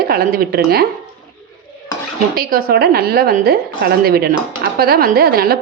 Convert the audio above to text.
கலந்து விட்டுருங்க. முட்டைக்கோஸோட நல்லா வந்து கலந்து விடணும். அப்போ தான் வந்து அது நல்லா